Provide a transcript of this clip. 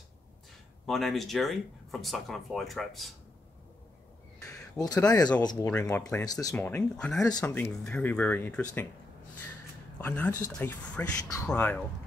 My name is Jerry from Succulent Flytraps. Well, today as I was watering my plants this morning, I noticed something very, very interesting. I noticed a fresh trail.